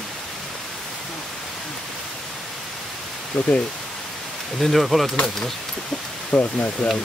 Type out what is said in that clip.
Okay. And then do I pull out the knife, is it? Pull out the knife, yeah.